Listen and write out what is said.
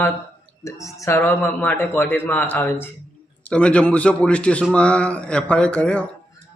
સારવાર માટે કોટેજમાં આવેલ છે. તમે જંબુસર પોલીસ સ્ટેશનમાં એફઆઈઆર કર્યો?